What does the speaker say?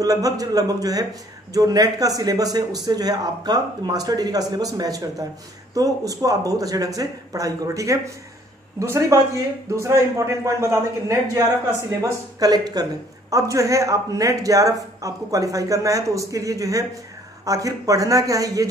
तो लगभग लगभग जो है जो नेट का सिलेबस है उससे जो है आपका मास्टर डिग्री का सिलेबस मैच करता है, तो उसको आप बहुत अच्छे ढंग से पढ़ाई करो, ठीक है। दूसरी बात ये, दूसरा इंपॉर्टेंट पॉइंट बता दें कि नेट जेआरएफ का सिलेबस कलेक्ट कर लें। अब जो है आप नेट जेआरएफ आपको क्वालिफाई करना है तो उसके लिए जो है आखिर पढ़ना क्या है ये।